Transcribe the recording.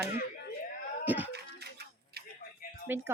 เป็น